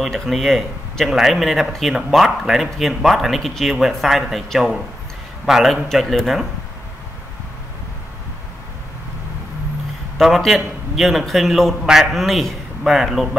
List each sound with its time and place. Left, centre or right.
0.0 s a man's voice: centre
10.1 s a man's voice: centre